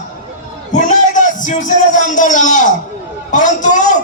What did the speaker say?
पुन्हा एकदा शिवसेनेचा आमदार झाला, परंतु.